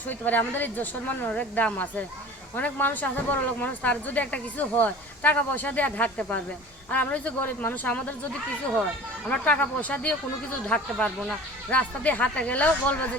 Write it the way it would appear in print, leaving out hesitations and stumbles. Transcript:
হইতে পারে। আমাদের ইজ্জত সম্মানের অনেক দাম আছে। অনেক মানুষ আছে বড় লোক মানুষ, তার যদি একটা কিছু হয় টাকা পয়সা দিয়ে ঢাকতে পারবে। আর আমরা যে গরিব মানুষ, আমাদের যদি কিছু হয় আমরা টাকা পয়সা দিয়ে কোনো কিছু ঢাকতে পারবো না। রাস্তা দিয়ে হাঁটতে গেলেও বলবো যে।